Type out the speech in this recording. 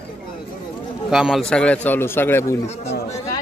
कामाला सगळ्या चालू, सगळ्या बोली.